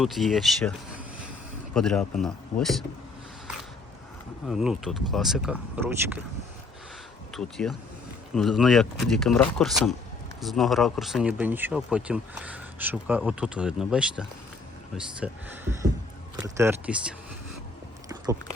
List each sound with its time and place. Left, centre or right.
0.0 s speech: centre
1.7 s speech: centre
4.4 s speech: centre
7.3 s speech: centre